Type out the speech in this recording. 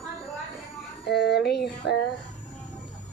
Rifa.